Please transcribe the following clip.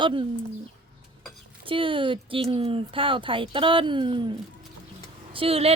ต้น ชื่อจริงเท่าไทยต้น ชื่อเล่น